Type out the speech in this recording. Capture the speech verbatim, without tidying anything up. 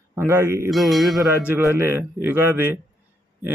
ಹಾಗಾಗಿ ಇದು ವಿವಿಧ ರಾಜ್ಯಗಳಲ್ಲಿ ಯುಗಾದಿ.